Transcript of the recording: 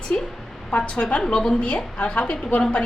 5-6 বার লবণ দিয়ে আর হালকা একটু গরম পানি।